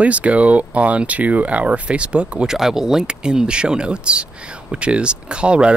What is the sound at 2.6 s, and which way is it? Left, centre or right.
Speech, centre.